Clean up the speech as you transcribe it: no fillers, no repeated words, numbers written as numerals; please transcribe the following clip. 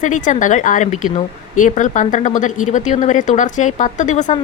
ചന്തകൾ ആരംഭിക്കുന്നു. ഏപ്രിൽ 12 മുതൽ 21 വരെ തുടർച്ചയായി 10 ദിവസം.